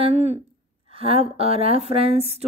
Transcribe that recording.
Have a reference to.